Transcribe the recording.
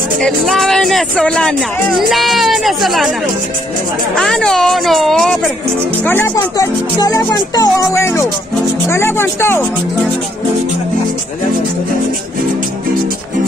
Es la venezolana, la venezolana. Ah, no, no, pero no le aguantó, no le aguantó, ah, bueno, no le aguantó.